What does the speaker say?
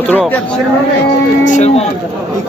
Turoq.